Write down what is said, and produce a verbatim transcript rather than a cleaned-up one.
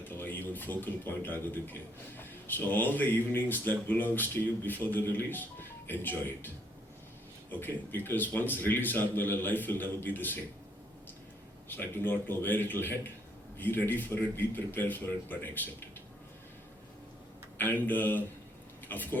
ಅಥವಾ ಈ ಒಂದು focal point ಆಗೋದಕ್ಕೆ. So all the evenings that belongs to you before the release, enjoy it, okay? Because once release ಆದಮೇಲೆ life will never be the same. So I do not know where it will head. Be ready for it, be prepared for it, but accept it. And of course.